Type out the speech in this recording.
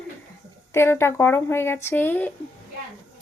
তেলটা গরম হয়ে গেছে।